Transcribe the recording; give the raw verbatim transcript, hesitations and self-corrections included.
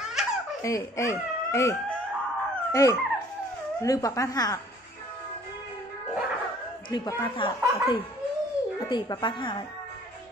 អេអេអេអេលឺប៉ាប៉ាថាលឺប៉ាប៉ាថាអទីអទីប៉ាប៉ាថា។